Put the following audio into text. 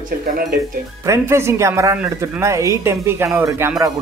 பிக்சலுக்கான depth. Front facing கேமரான்னு எடுத்துட்டோம்னா 8 MPக்கான ஒரு camera.